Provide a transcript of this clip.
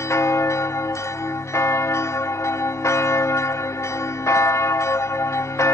(no speech)